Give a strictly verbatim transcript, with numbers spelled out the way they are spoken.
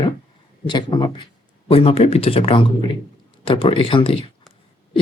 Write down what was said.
যে কোনো মাপে, ওই মাপে বৃত্তচাপটা অঙ্কন করি। তারপর এখান থেকে।